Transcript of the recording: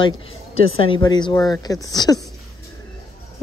Like diss anybody's work. It's just.